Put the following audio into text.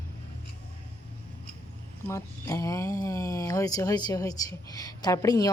হ্যাঁ, হয়েছে হয়েছে হয়েছে। তারপরে।